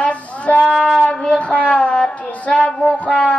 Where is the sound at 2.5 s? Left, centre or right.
Centre.